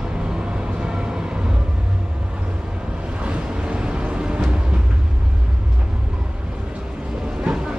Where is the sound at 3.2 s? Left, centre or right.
Right.